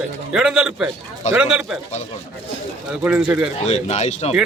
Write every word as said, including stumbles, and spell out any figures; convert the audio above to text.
ఏడు వందల రూపాయలు, ఏడు వందల రూపాయలు. పదకొండు. పదకొండు సైడ్ గారు. నా ఇష్టం.